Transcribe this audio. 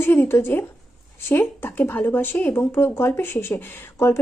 বুঝিয়ে দিত যে সে তাকে ভালোবাসে এবং গল্পের শেষে।